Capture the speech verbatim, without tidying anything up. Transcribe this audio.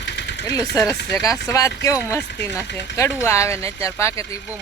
એટલું સરસ છે કા સ્વાદ કેવો મસ્તીનો છે. કડવું આવે ને અત્યારે પાકે તો એ બહુ.